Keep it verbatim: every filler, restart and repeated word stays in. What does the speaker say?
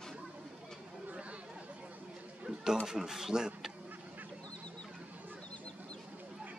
The dolphin flipped.